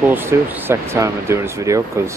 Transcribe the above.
Supposed to. Second time I'm doing this video because